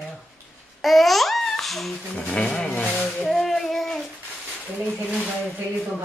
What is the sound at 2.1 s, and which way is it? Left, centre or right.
Rub, left.